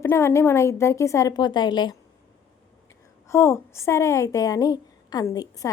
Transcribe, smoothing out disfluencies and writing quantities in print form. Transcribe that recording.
చెప్పినవన్నీ మన ఇద్దరికీ సరిపోతాయిలే. హో సరే అయితే అని అంది.